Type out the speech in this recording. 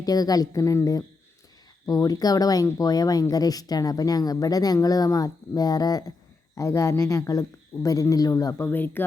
കളിക്കുന്നുണ്ട്. ഓർക്ക് അവിടെ പോയാൽ ഭയങ്കര ഇഷ്ടമാണ്. അപ്പം ഇവിടെ ഞങ്ങൾ വേറെ അത് കാരണം ഞങ്ങൾ വരുന്നില്ലുള്ളൂ. അപ്പോൾ ഇവർക്ക്.